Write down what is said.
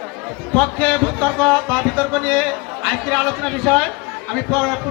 পক্ষে তর্ক বা বিতর্ক নিয়ে আজকের আলোচনা বিষয় আমি।